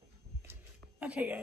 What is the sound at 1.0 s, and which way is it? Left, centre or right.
Speech, centre.